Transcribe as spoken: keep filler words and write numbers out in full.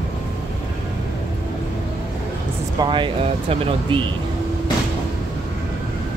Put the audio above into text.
This is by uh, Terminal D.